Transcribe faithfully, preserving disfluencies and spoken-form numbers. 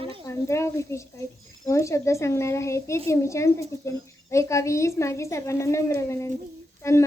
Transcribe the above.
पंधरा ऑगस्ट काही दोन शब्द सांगणार आहे, ते तुम्ही शांत चित्ताने ऐकावी हीच माझी सर्वांना नम्र विनंती. सन्मान.